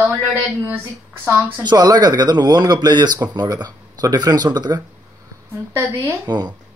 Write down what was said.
Downloaded music songs. So అలా కాదు కదా, నువ్వు ఓన్గా ప్లే చేసుకుంటున్నావు కదా, సో డిఫరెన్స్ ఉంటుందిగా. ఉంటది.